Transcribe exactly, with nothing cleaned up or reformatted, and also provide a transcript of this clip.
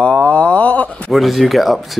What did you get up to?